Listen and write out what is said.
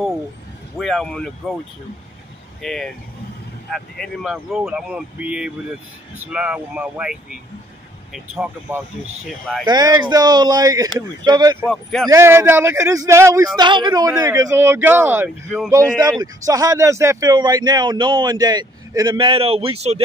Where I want to go to. And at the end of my road, I want to be able to smile with my wifey and talk about this shit like, thanks though, like, fucked up, yeah, now look at this now. We stomping on niggas, on God. You feel what I'm saying? Most definitely. So how does that feel right now, knowing that in a matter of weeks or